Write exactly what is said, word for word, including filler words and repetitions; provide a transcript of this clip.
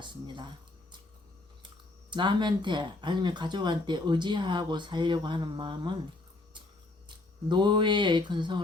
같습니다. 남한테 아니면 가족한테 의지하고 살려고 하는 마음은 노예의 근성을.